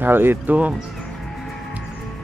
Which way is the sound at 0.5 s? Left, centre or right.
Right.